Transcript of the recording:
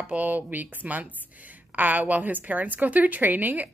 Couple weeks, months, while his parents go through training.